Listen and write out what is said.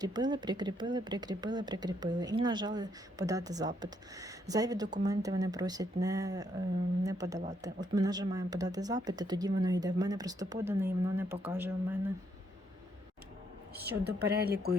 Прикріпили, прикріпили, прикріпили, прикріпили і нажали "подати запит". Зайві документи вони просять не подавати. От ми нажимаємо "подати запит", і тоді воно йде. В мене просто подане, і воно не покаже в мене. Щодо переліку.